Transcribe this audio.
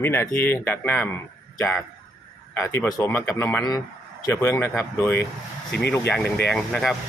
มีหน้าที่ดักน้ำจาก ที่ผสมมากับน้ำมันเชื้อเพลิงนะครับ โดยสิมีลูกยางแดงๆนะครับ